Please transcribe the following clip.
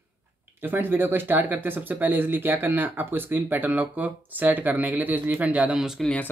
तो friends video को start करते हैं। सबसे पहले इसलिए क्या करना है आपको screen pattern lock को सेट करने के लिए, तो इसलिए फ्रेंड ज़्यादा मुश्किल नहीं है।